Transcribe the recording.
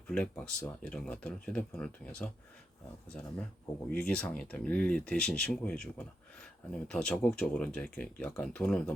블랙박스와 이런 것들을 휴대폰을 통해서 그 사람을 보고 위기 상황에 있다면 일일이 대신 신고해 주거나 아니면 더 적극적으로 이제 이렇게 약간 돈을 더